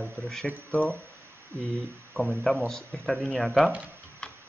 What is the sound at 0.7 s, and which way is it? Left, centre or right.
Speech, right.